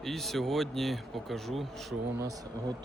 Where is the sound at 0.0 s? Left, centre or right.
Centre.